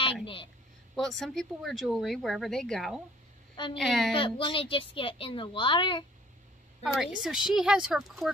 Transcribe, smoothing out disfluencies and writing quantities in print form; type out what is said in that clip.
Magnet. Well, some people wear jewelry wherever they go. I mean, but wouldn't it just get in the water? All right, so she has her